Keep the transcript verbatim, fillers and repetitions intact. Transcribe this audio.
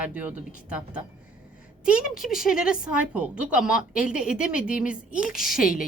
Diyordu bir kitapta. Diyelim ki bir şeylere sahip olduk ama elde edemediğimiz ilk şeyle